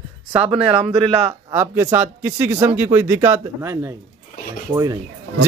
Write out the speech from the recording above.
सब ने अल्हम्दुलिल्लाह आपके साथ किसी किस्म की कोई दिक्कत? नहीं, कोई नहीं।